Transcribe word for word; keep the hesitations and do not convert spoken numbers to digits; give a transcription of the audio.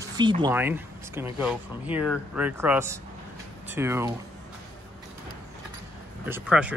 Feed line is gonna go from here right across to, there's a pressure.